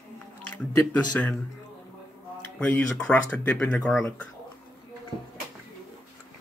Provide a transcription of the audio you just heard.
Dip this in. I'm going to use a crust to dip in the garlic.